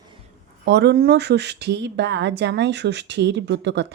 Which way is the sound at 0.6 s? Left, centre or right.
Right.